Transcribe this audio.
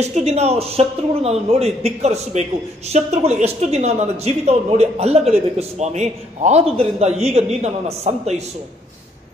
ಎಷ್ಟು ದಿನ ಶತ್ರುಗಳು ನನ್ನ ನೋಡಿ ಧಿಕ್ಕರಿಸಬೇಕು? ಶತ್ರುಗಳು ಎಷ್ಟು ದಿನ ನನ್ನ ಜೀವಿತವನ್ನು ನೋಡಿ ಅಲ್ಲಗಳೆಯಬೇಕು ಸ್ವಾಮಿ? ಆದುದರಿಂದ ಈಗ ನೀನು ನನ್ನನ್ನು ಸಂತೈಸು.